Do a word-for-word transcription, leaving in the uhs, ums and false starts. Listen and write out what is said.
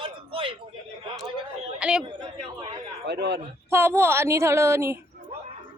อันนี้ ไปโดน พ่อพ่ออันนี้เท่าเลอนี่